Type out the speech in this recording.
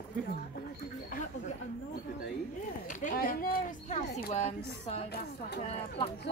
In there is calciworms, so that's like a black.